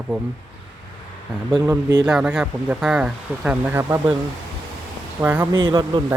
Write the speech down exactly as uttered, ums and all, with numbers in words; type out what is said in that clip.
ผม อ่าเบิ้งรุ่น B แล้วนะครับ ผมจะพาทุกท่านนะครับมาเบิ้ง ว่าเขามีรถรุ่นใด